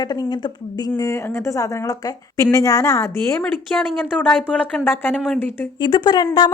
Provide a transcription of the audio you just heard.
ഇങ്ങനത്തെ പുഡിങ് അങ്ങനത്തെ സാധനങ്ങളൊക്കെ. പിന്നെ ഞാൻ ആദ്യമേ മിടുക്കിയാണ് ഇങ്ങനത്തെ ഉടായ്പകളൊക്കെ ഉണ്ടാക്കാനും വേണ്ടിയിട്ട്. ഇതിപ്പോൾ രണ്ടാമത്തെ.